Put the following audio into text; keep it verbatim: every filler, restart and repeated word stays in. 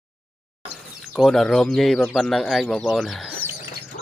កូនអារម្មណ៍ញីប៉ុណ្ណឹងឯងបងប្អូន។